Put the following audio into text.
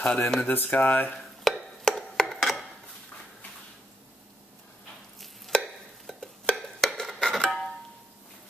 Cut into this guy.